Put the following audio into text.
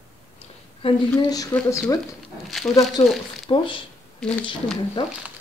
عندي هنا شوكولاتة أسود وضعته في poche على هذا الشكل هذا.